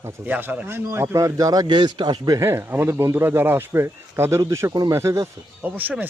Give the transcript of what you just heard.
এই আশা রাখি। আপনার যারা গেস্ট আসবে, হ্যাঁ, আমাদের বন্ধুরা যারা আসবে তাদের উদ্দেশ্যে কোনো মেসেজ আছে? অবশ্যই।